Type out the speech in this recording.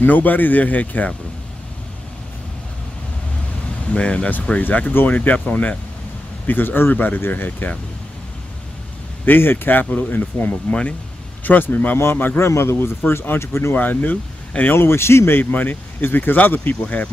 Nobody there had capital. Man, that's crazy. I could go into depth on that because everybody there had capital. They had capital in the form of money. Trust me, my grandmother was the first entrepreneur I knew, and the only way she made money is because other people had